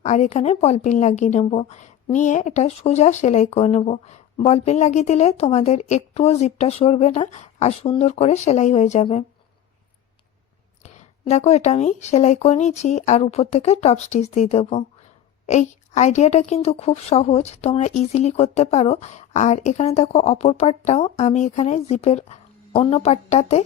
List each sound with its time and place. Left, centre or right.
0.0 s a woman's voice: left
10.8 s a woman's voice: left